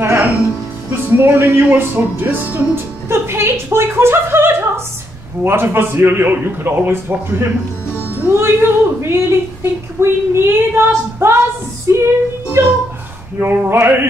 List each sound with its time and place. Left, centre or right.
0.0 s music: right
1.1 s speech: right
3.1 s a woman's voice: right